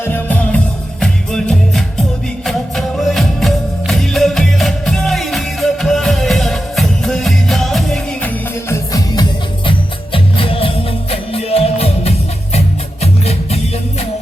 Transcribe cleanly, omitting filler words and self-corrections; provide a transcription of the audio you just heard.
ഇവളെ കൊതിക്കാത്തവരുണ്ടോ? നിലവിളക്കായി നിറപറയായി സുന്ദരി ജാനകി നീയല്ല സീത. കല്യാണം കല്യാണം. പുരത്തിലെന്നാ.